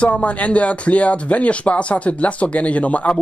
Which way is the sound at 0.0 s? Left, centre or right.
Left.